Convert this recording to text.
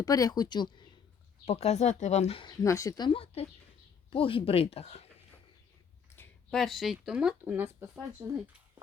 Тепер я хочу показати вам наші томати по гібридах. Перший томат у нас посаджений.